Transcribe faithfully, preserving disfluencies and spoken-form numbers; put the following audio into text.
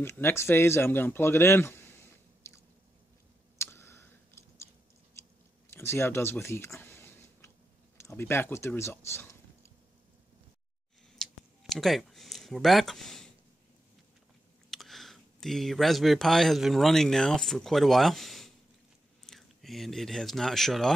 Next phase, I'm gonna plug it in and see how it does with heat. I'll be back with the results. Okay, we're back. The Raspberry Pi has been running now for quite a while, and it has not shut off.